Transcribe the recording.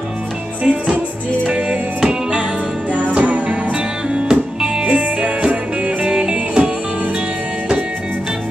Sitting still and I listening.